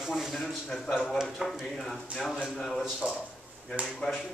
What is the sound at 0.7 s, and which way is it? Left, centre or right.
Speech, centre.